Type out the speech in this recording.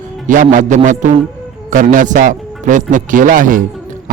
या माध्यमातून करण्याचा प्रयत्न केला आहे.